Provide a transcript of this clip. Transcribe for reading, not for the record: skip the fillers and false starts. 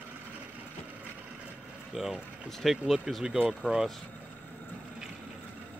So let's take a look as we go across.